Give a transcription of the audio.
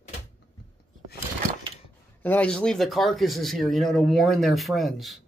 And then I just leave the carcasses here, you know, to warn their friends.